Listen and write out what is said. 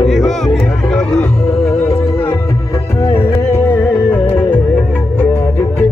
प्यार।